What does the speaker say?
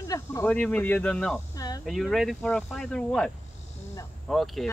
What do you mean you don't know? Are you ready for a fight or what? No. Okay.